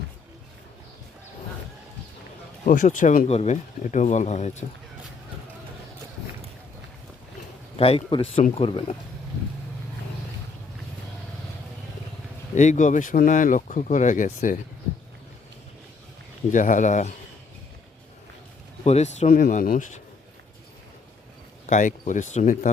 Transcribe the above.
ওষুধ সেবন করবে, এটাও বলা হয়েছে। কায়িক পরিশ্রম করবে না। এই গবেষণায় লক্ষ্য করা গেছে, যাহারা পরিশ্রমী মানুষ, কায়িক পরিশ্রমী।